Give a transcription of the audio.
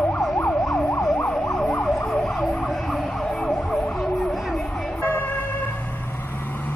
(no speech)